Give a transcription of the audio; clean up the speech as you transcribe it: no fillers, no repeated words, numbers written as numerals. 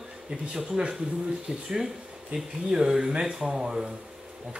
Et puis surtout là, je peux double-cliquer dessus et puis le mettre en